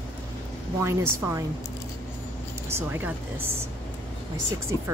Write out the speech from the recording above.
Wine is fine. So I got this. My 61st.